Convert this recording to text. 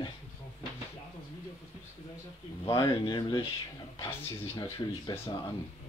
Weil nämlich, passt sie sich natürlich besser an.